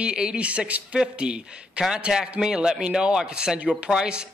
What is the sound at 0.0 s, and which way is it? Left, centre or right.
A man's voice, centre.